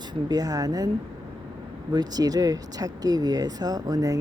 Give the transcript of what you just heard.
준비하는 물질을 찾기 위해서 은행에.